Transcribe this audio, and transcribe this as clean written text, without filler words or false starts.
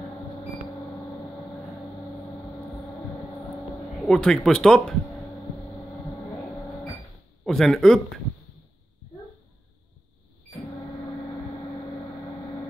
Och tryck på stopp. Och sen upp.